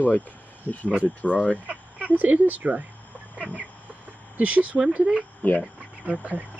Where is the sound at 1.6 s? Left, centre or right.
Right.